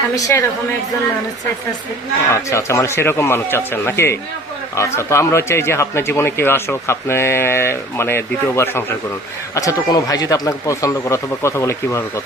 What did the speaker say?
আমি সেরকম একজন মানুষ চাইতেছি। আচ্ছা আচ্ছা, মানে সেরকম মানুষ চাচ্ছেন নাকি? আচ্ছা, তো আমরা চাই যে আপনার জীবনে কেউ আসুক, আপনি মানে দ্বিতীয়বার সংসার করুন। আচ্ছা, তো কোনো ভাই যদি আপনাকে পছন্দ করে অথবা কথা বলে, কিভাবে কথা?